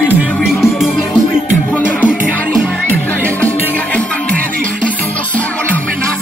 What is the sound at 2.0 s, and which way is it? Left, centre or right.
Music, centre.